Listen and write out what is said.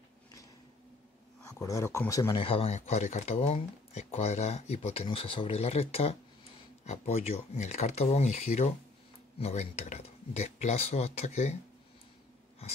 Acordaros cómo se manejaban escuadra y cartabón. Escuadra hipotenusa sobre la recta, apoyo en el cartabón y giro 90 grados. Desplazo hasta que